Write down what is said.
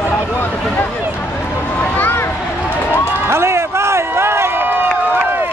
Dale, vai, vai!